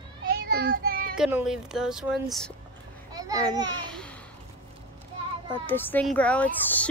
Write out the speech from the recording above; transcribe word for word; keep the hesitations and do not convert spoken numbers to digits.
I'm gonna leave those ones and let this thing grow. It's